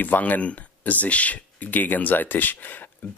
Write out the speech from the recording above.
Wangen sich gegenseitig.